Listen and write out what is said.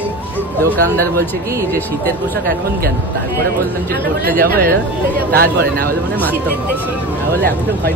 দোকানদার বলছে কি যে শীতের পোশাক এখন কেন, তারপরে বললাম যে ঘুরতে যাবো, তারপরে না হলে মানে মারতো, তাহলে আমি তো ভয়।